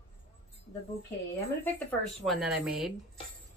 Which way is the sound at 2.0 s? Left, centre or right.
Centre.